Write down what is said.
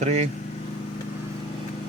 Три.